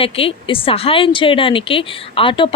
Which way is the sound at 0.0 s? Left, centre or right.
Left.